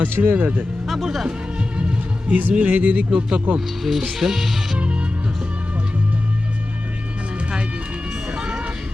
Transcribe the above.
Bahçelievler'de. Ha burada. İzmirhediyelik.com benim sitem. Hemen kaydedeyim size.